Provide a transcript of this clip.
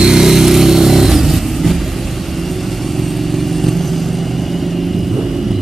(no speech)